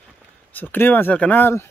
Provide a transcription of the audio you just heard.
Suscríbanse al canal.